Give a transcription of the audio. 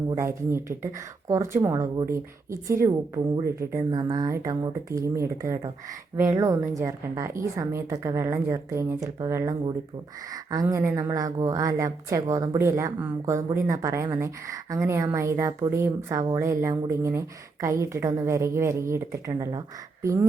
കൂടെ അരിഞ്ഞിട്ടിട്ട് കുറച്ച് മുളക് പൊടിയും ഇച്ചിരി ഉപ്പും കൂടി ഇട്ടിട്ട് നന്നായിട്ട് അങ്ങോട്ട് തിരുമ്മിയെടുത്ത് കേട്ടോ. വെള്ളമൊന്നും ചേർക്കണ്ട. ഈ സമയത്തൊക്കെ വെള്ളം ചേർത്ത് കഴിഞ്ഞാൽ ചിലപ്പോൾ വെള്ളം കൂടിപ്പോവും. അങ്ങനെ നമ്മൾ ഗോതമ്പൊടിയല്ല, ഗോതമ്പൊടി എന്നാണ് പറയാൻ വന്നേ. അങ്ങനെ ആ മൈദാപ്പൊടിയും സവോളയും എല്ലാം കൂടി ഇങ്ങനെ കൈയിട്ടിട്ടൊന്ന് വിരകി വിരകി എടുത്തിട്ടുണ്ടല്ലോ. പിന്നെ.